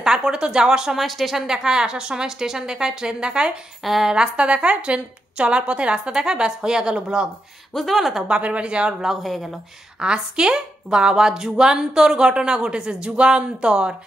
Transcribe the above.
তারপরে তো যাওয়ার সময় স্টেশন দেখায়, আসার সময় স্টেশন দেখায়, ট্রেন দেখায়, রাস্তা দেখায়, ট্রেন চলার পথে রাস্তা দেখায়, ব্যাস হইয়া গেল ব্লগ। বুঝতে পারলে তো? বাপের বাড়ি যাওয়ার ব্লগ হয়ে গেল। আজকে বাবা যুগান্তর ঘটনা ঘটেছে, যুগান্তর।